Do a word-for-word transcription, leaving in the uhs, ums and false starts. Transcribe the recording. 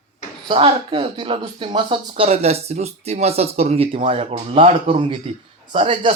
सारखं तिला नुसती मसाज करायला असते, नुसती मसाज करून घेते माझ्याकडून, लाड करून घेते साऱ्यात जास्त.